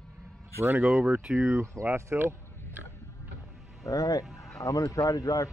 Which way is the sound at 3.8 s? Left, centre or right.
Left.